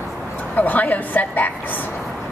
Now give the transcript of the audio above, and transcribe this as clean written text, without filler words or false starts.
Ohio setbacks.